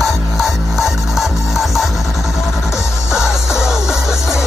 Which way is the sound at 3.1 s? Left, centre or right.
Left.